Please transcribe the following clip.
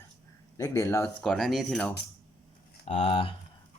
เลขเด่นเราก่อนหน้านี้ที่เรา